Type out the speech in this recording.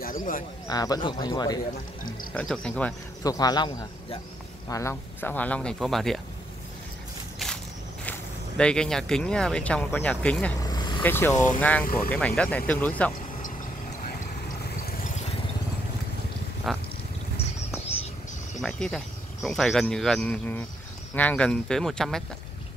Dạ đúng rồi. À, vẫn thuộc thành phố Bà Rịa. Ừ, vẫn thuộc thành phố Bà Rịa. Thuộc Hòa Long hả? Dạ. Hòa Long, xã Hòa Long, thành phố Bà Rịa. Đây cái nhà kính, bên trong có nhà kính này. Cái chiều ngang của cái mảnh đất này tương đối rộng. Đó. Cái bãi tít này cũng phải gần ngang gần tới 100 mét.